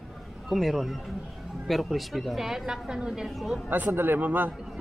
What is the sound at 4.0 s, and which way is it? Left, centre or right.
Speech, right.